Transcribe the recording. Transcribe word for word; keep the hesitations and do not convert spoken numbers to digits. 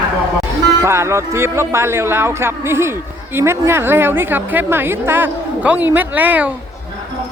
ป่ารถทีบลบบานเลวลาวครับนี่อีเม็ดงานแล้วนี่ครับแคบมาอิตาของอีเม็ดแล้ว